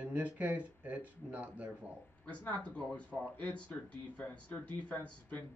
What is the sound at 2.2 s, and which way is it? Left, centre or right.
Speech, left.